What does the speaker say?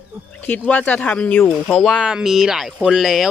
คิดว่าจะทำอยู่ เพราะว่ามีหลายคนแล้ว